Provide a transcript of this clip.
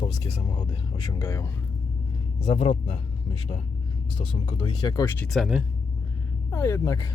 Polskie samochody osiągają zawrotne, myślę, w stosunku do ich jakości ceny, a jednak.